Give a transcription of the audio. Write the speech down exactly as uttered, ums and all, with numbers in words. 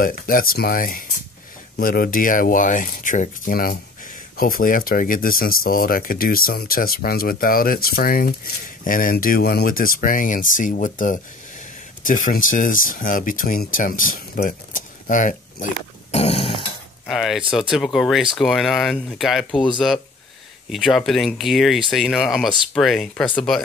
But that's my little D I Y trick, you know. Hopefully after I get this installed, I could do some test runs without it spraying and then do one with it spraying and see what the difference is uh, between temps. But all right, like all right, so typical race going on. The guy pulls up, you drop it in gear, you say, you know what, I'm a spray. Press the button.